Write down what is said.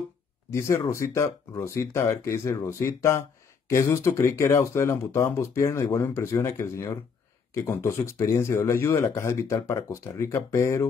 Dice Rosita, Rosita, a ver qué dice Rosita. Qué susto, creí que era usted el amputado ambos piernas. Igual me impresiona que el señor que contó su experiencia dio la ayuda. La caja es vital para Costa Rica, pero